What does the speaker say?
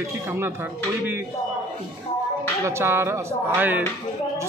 एक ही कामना था, कोई भी लाचार असहाय।